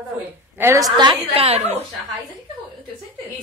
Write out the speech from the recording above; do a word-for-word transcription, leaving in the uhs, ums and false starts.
Ela está A Raíza cara. Fica roxa, a Raíza fica roxa, eu tenho certeza.